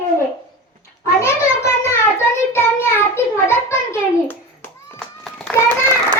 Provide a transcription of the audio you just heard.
केले. अनेक लोकांना अडचणीत त्यांनी आर्थिक मदत पण केली. त्यांना.